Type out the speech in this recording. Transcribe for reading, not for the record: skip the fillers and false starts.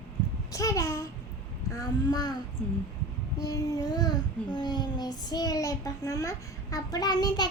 సరే అమ్మ, నేను మిర్చి లేపన్నామా, అప్పుడు అన్ని.